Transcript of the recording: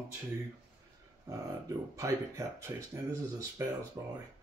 To do a paper cut test. Now this is espoused by